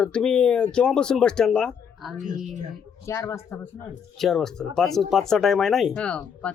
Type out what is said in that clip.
तुम्ही केव्हापासून बस स्टँडला? आम्ही 4 वाजतापासून आलो. 4 वाजता. 5चा टाईम आहे नाही? हो, 5.